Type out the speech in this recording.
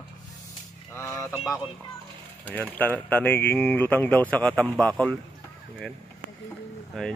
Tambakol. Ayan, taniging lutang daw sa Katambakol. Ayan. Ayan.